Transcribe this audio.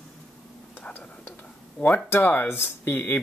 What does the